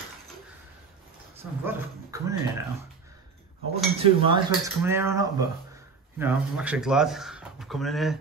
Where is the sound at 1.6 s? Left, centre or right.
Centre.